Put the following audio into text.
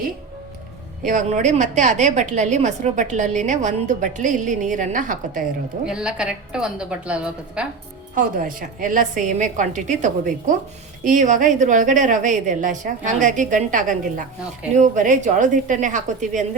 ಇವಾಗ ನೋಡಿ, ಮತ್ತೆ ಅದೇ ಬಟ್ಲಲ್ಲಿ, ಮೊಸರು ಬಟ್ಲಲ್ಲಿನೇ ಒಂದು ಬಟ್ಲು ಇಲ್ಲಿ ನೀರನ್ನ ಹಾಕೋತಾ ಇರೋದು. ಎಲ್ಲ ಕರೆಕ್ಟ್ ಒಂದು ಬಟ್ಲಲ್ವಾ ಪ್ರತಿಭಾ? ಹೌದು ಆಶಾ, ಎಲ್ಲ ಸೇಮೇ ಕ್ವಾಂಟಿಟಿ ತಗೋಬೇಕು. ಇವಾಗ ಇದ್ರೊಳಗಡೆ ರವೆ ಇದೆ ಅಲ್ಲ ಆಶಾ, ಹಾಗಾಗಿ ಗಂಟಾಗಂಗಿಲ್ಲ. ನೀವು ಬರೀ ಜೋಳದ ಹಿಟ್ಟನ್ನೇ ಹಾಕೋತೀವಿ ಅಂದ್ರೆ.